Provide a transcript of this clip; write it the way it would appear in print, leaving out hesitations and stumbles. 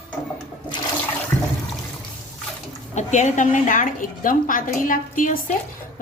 અત્યારે તમને દાળ એકદમ પાતળી લાગતી હશે.